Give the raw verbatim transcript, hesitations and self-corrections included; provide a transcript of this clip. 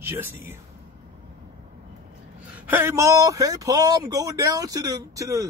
Jesse. Hey, Ma. Hey, Pa. I'm going down to the to the.